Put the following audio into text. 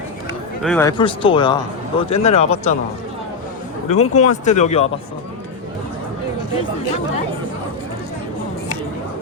여기가 애플 스토어야. 너 옛날에 와봤잖아. 우리 홍콩 왔을 때도 여기 와봤어.